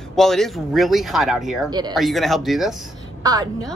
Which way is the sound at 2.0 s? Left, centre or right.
Centre.